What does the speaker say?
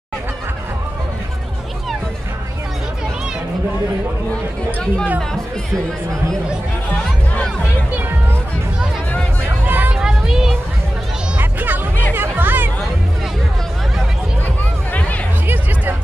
Happy Halloween! Happy Halloween, have fun! She is just a